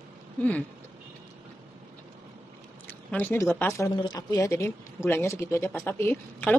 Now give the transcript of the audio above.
Manisnya juga pas kalau menurut aku ya. Jadi gulanya segitu aja pas. Tapi kalau